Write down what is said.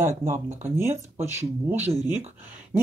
Нам, наконец, почему же Рик не